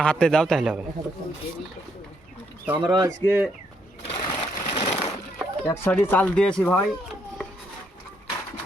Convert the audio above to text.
হাতে দাও তাহলে হবে। তো আমরা আজকে এক সারি চাল দিয়েছি ভাই।